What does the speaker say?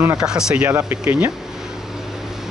Una caja sellada pequeña.